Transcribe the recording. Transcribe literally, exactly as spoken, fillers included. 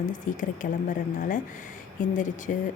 வந்து சீக்கிரம் கிளம்புறதுனால எந்திரிச்சு.